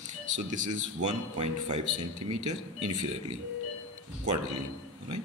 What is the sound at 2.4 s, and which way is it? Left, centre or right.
Speech, right.